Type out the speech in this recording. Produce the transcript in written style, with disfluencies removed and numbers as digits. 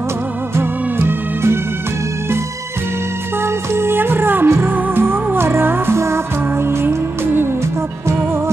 ง ฟังเสียงร่ำร้องว่ารักลาไป ก็พอ